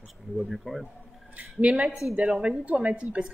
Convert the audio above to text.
Pense qu'on nous voit bien quand même. Mais Mathilde, alors vas-y toi Mathilde, parce que